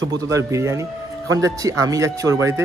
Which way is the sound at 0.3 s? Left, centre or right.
Centre.